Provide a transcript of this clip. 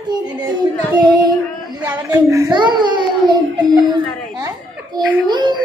కుంభాలకి.